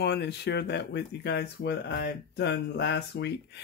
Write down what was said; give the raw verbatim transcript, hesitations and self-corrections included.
On and share that with you guys what I've done last week.